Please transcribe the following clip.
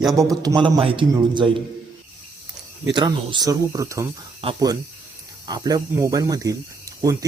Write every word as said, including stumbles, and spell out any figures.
याबाबत तुम्हाला माहिती मिळून जाईल. मित्रांनो, सर्वप्रथम आपण आपल्या मोबाईलमधील कोणती